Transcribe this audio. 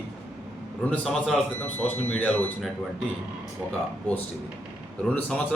2 సంవత్సరాల క్రితం సోషల్ మీడియాలో వచ్చినటువంటి ఒక పోస్ట్ ఇది. 2 సంవత్సరాల.